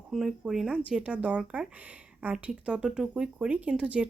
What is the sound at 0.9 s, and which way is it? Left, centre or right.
Speech, right.